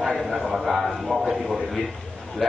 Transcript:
ให้คณะกรรมการมอบให้ที่พลเอกวิทย์และ